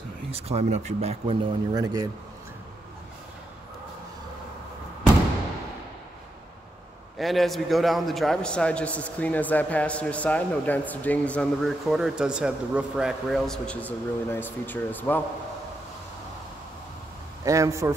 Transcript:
He's climbing up your back window on your Renegade. And as we go down the driver's side, just as clean as that passenger side, no dents or dings on the rear quarter. It does have the roof rack rails, which is a really nice feature as well. And for